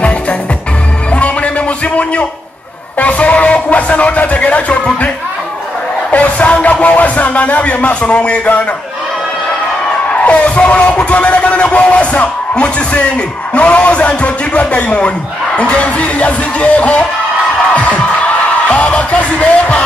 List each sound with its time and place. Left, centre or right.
1.1 s music: left
3.0 s music: left
6.1 s music: left
10.1 s a man's voice: left
17.7 s music: left